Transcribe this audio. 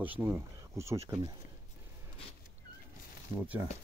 Сплошную кусочками. Вот я.